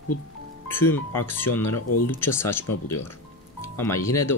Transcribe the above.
Bu tüm aksiyonları oldukça saçma buluyor. Ama yine de.